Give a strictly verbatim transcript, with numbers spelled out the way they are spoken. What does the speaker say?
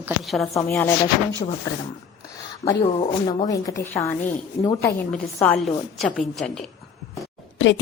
వెంకటేశ్వర స్వామి ఆలయ దర్శనం శుభప్రదం. మరియు ఓం నమో వెంకటేశ అని నూట ఎనిమిది సార్లు జపించండి. ప్రతి.